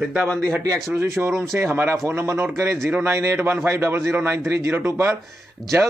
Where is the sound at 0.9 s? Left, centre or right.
Right.